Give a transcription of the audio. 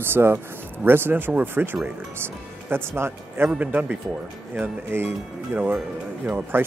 Residential refrigerators. That's not ever been done before in a price.